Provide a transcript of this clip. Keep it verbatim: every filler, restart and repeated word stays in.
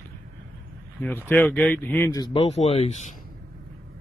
You know, the tailgate hinges both ways.